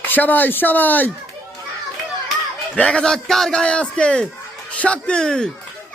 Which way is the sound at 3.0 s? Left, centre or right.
Centre.